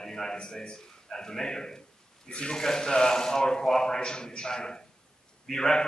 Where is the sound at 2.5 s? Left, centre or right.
Centre.